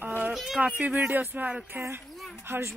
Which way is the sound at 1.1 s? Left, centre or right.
Right.